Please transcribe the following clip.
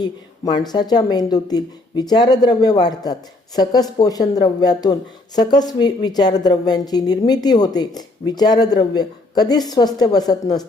माणसाच्या मेंदूतील विचारद्रव्य वाढतात. सकस पोषणद्रव्यातून सकस विचारद्रव्यांची निर्मिती होते. विचारद्रव्य कधीच स्वस्थ बसत नसते.